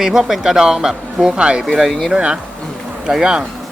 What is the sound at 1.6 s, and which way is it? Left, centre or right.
Speech, centre.